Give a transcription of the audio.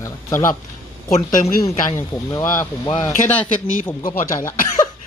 สำหรับคนเติมครึ่งกลางอย่างผมนะว่า ผมว่าแค่ได้เซตนี้ผมก็พอใจละ